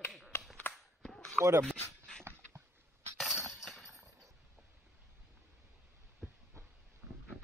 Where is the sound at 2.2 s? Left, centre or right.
Right.